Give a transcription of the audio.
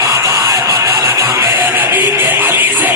आता है, पता लगा मेरे नबी के अली से।